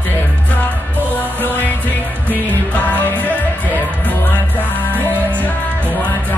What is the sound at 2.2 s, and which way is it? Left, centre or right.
Music, centre.